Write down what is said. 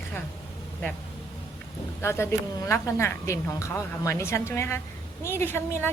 ค่ะ แบบ เราจะดึงลักษณะเด่นของเขาอะค่ะ เหมือนดิฉันใช่ไหมคะ นี่ดิฉันมี